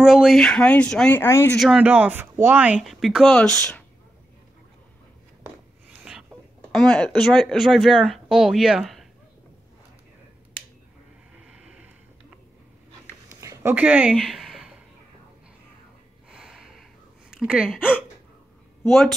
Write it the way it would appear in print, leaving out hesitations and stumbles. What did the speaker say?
Really? I need to turn it off. Why? Because it's right there. Oh yeah. Okay. Okay. What?